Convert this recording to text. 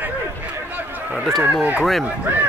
are a little more grim.